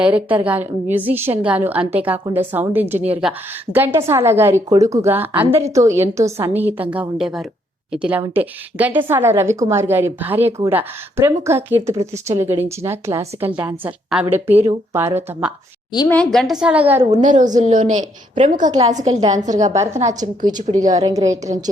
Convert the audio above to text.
Director గాను, musician గాను, అంతేకాకుండా సౌండ్ ఇంజనీర్ గా, ఘంటసాల గారి కొడుకుగా అందరితో ఎంతో సన్నిహితంగా ఉండేవారు. ఇదిలా ఉంటే ఘంటసాల రవికుమార్ గారి భార్య కూడా ప్రముఖ కీర్తి ప్రతిష్టలు గడించిన క్లాసికల్ డాన్సర్. ఆవిడ పేరు పార్వతమ్మ. ఈమె ఘంటసాల గారు ఉన్న రోజుల్లోనే ప్రముఖ క్లాసికల్ డాన్సర్ గా భరతనాట్యం, కూచిపూడిలో అరంగేట్రం.